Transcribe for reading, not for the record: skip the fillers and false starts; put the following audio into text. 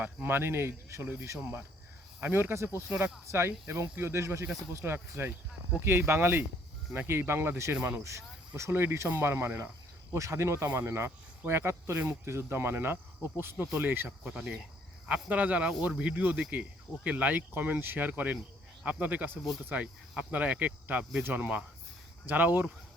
মানি নেই 16ই ডিসেম্বর। আমি ওর কাছে প্রশ্ন রাখতে চাই এবং প্রিয় দেশবাসীর কাছে প্রশ্ন রাখতে চাই, ও কি এই বাঙালি নাকি এই বাংলাদেশের মানুষ? ও 16ই ডিসেম্বর মানে না, ও স্বাধীনতা মানে না, ও ৭১-এর মুক্তিযোদ্ধা মানে না, ও প্রশ্ন তোলে এইসব কথা নিয়ে। আপনারা যারা ওর ভিডিও দেখে okay like, comment, share করেন, আপনাদের কাছে বলতে চাই, আপনারা এক একটা বেজন্মা। যারা ওর